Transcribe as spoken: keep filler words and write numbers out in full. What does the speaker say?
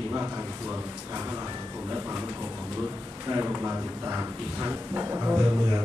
ว่าการกระทรวงการพัฒนาสังคมและความมั่นคงของมนุษย์ได้ลงมาติดตามอีกครั้งอำเภอเมือง